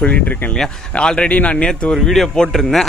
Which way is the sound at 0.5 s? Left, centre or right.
Centre.